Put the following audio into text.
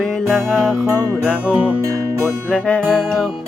ลาของเรา หมดแล้ว